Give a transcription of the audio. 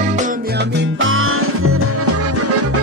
A mi padre.